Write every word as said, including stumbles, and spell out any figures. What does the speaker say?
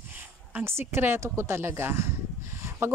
Ang sikreto ko talaga, pag